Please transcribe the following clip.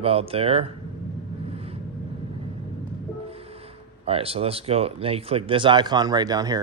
About there. All right, so let's go. Now you click this icon right down here.